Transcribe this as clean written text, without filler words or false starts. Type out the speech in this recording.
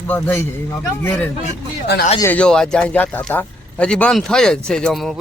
બંધ થઈ છે એમ આપણી ગેરંટી. અને આજે જો આજે અહીં જતા હતા, હજી બંધ થઈ જ છે જો.